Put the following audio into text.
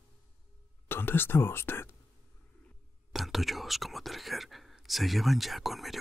¿Dónde estaba usted? Tanto Joss como Terger se llevan ya con medio